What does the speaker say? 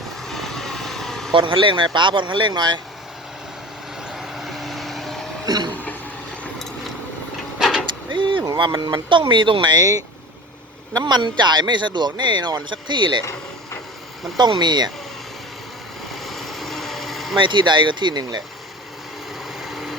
ผ่อนคันเร่งหน่อยป๋าผ่อนคันเร่งหน่อย เอ๊ะผมว่ามันต้องมีตรงไหน น้ำมันจ่ายไม่สะดวกแน่นอนสักที่แหละ มันต้องมีอ่ะ ไม่ที่ใดก็ที่หนึ่งแหละ